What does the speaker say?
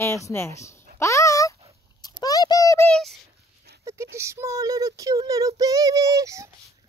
Ants nest. Bye. Bye, babies. Look at the small little cute little babies.